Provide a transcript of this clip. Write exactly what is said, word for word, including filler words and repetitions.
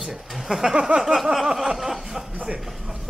うるせえ。